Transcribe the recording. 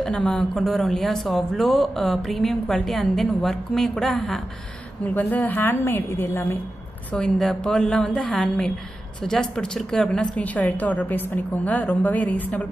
நம்ம கொண்டு வரோம் இல்லையா? ஸோ அவ்வளோ premium quality and then ஒர்க்குமே கூட உங்களுக்கு வந்து ஹேண்ட்மேட் இது எல்லாமே. ஸோ இந்த பேர்ல்லாம் வந்து handmade. So just பிடிச்சிருக்கு அப்படின்னா ஸ்க்ரீன்ஷாட் எடுத்து ஆர்டர் ப்ளேஸ் பண்ணிக்கோங்க. ரொம்பவே ரீசனபிள்.